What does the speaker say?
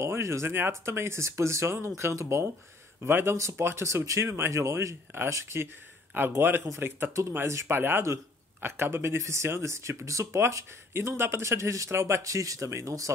Longe, o Zenyatta também, se posiciona num canto bom, vai dando suporte ao seu time mais de longe. Acho que agora, como eu falei, que tá tudo mais espalhado, acaba beneficiando esse tipo de suporte. E não dá para deixar de registrar o Batiste também, não só